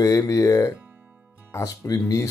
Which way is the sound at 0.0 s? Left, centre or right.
Left.